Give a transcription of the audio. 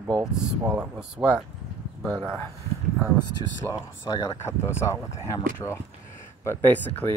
Bolts while it was wet, but I was too slow, so I got to cut those out with a hammer drill. But basically,